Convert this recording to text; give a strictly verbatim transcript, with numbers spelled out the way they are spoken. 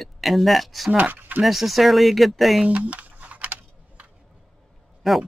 And that's not necessarily a good thing. Oh.